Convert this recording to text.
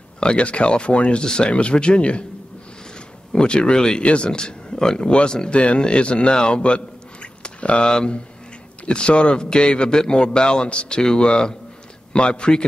I guess California is the same as Virginia, which it really isn't. It wasn't then, isn't now, but it sort of gave a bit more balance to my preconceived.